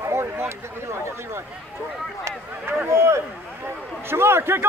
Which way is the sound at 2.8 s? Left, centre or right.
Right.